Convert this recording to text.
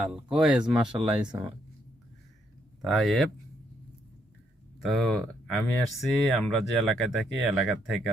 কয়েজ মাশাআল্লাহ এই সময়। তাইব, তো আমি আসছি, আমরা যে এলাকায় থাকি এলাকার থেকে।